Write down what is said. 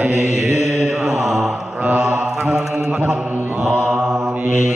Rakkhaṃ bandhāmi.